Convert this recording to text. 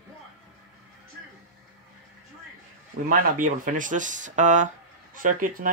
We might not be able to finish this circuit tonight.